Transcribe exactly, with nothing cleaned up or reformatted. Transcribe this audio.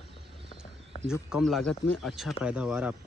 जो कम लागत में अच्छा पैदावार आपको।